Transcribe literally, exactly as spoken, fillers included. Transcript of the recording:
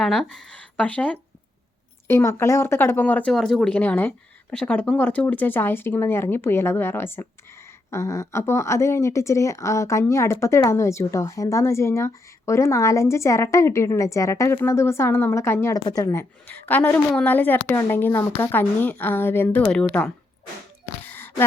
ആണ്. പക്ഷേ ഈ മക്കളെ ഓർത്ത് കടുപ്പം കുറച്ച് കുറച്ച് കുടിക്കണതാണ്. പക്ഷേ കടുപ്പം കുറച്ച് കുടിച്ചാൽ ചായ ശരിക്കും പറഞ്ഞാൽ ഇറങ്ങിപ്പോയല്ലോ, അത് വേറെ വശം. അപ്പോൾ അത് കഴിഞ്ഞിട്ട് ഇച്ചിരി കഞ്ഞി അടുപ്പത്തിടാമെന്ന് വെച്ചു കേട്ടോ. എന്താണെന്ന് വെച്ച് കഴിഞ്ഞാൽ ഒരു നാലഞ്ച് ചിരട്ട കിട്ടിയിട്ടുണ്ട്. ചിരട്ട കിട്ടുന്ന ദിവസമാണ് നമ്മൾ കഞ്ഞി അടുപ്പത്തിടണത്. കാരണം ഒരു മൂന്നാല് ചിരട്ട ഉണ്ടെങ്കിൽ നമുക്ക് കഞ്ഞി വെന്ത് വരും കേട്ടോ.